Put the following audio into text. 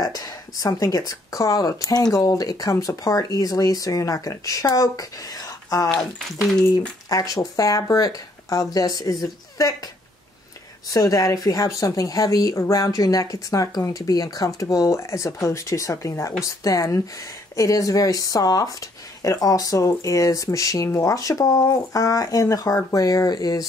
Something gets caught or tangled, it comes apart easily, so you're not going to choke. The actual fabric of this is thick, so that if you have something heavy around your neck, it's not going to be uncomfortable as opposed to something that was thin. It is very soft. It also is machine washable, and the hardware is